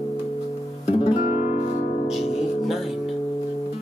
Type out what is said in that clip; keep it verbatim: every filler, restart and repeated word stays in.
G nine.